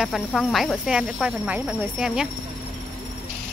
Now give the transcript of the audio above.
Phần khoang máy của xe, em sẽ quay phần máy cho mọi người xem nhé.